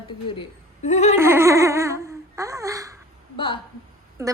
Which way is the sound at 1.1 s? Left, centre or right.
Centre.